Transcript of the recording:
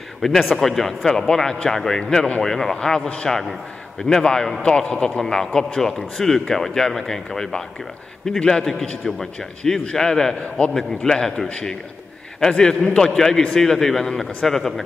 Hogy ne szakadjanak fel a barátságaink, ne romoljon el a házasságunk, hogy ne váljon tarthatatlanná a kapcsolatunk szülőkkel, vagy gyermekeinkkel, vagy bárkivel. Mindig lehet egy kicsit jobban csinálni. És Jézus erre ad nekünk lehetőséget. Ezért mutatja egész életében ennek a szeretetnek.